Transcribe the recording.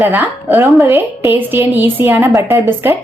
அதான் ரொம்பவே tasty and ஈஸியான பட்டர் பிஸ்கட்.